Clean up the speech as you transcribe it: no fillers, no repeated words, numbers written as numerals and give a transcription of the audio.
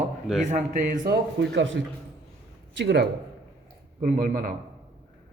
네. 이 상태에서 고유값을 찍으라고. 그럼 얼마 나와?